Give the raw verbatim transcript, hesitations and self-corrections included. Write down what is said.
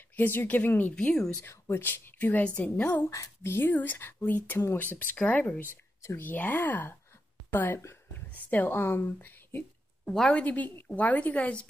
Because you're giving me views, which, if you guys didn't know, views lead to more subscribers. So yeah. But still, um, you, why would you be, why would you guys